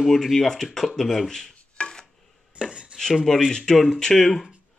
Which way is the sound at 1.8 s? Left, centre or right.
Left.